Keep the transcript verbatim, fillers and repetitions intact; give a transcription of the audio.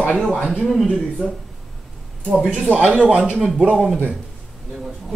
R이라고 안 주는 문제도 있어? 어, 미지수 R이라고 안 주면 뭐라고 하면 돼?